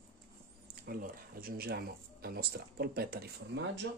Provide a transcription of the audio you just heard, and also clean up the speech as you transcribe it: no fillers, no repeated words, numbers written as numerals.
Allora, aggiungiamo la nostra polpetta di formaggio.